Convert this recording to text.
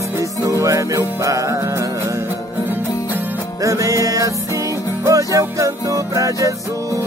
Cristo é meu Pai. Também é assim, hoje eu canto pra Jesus.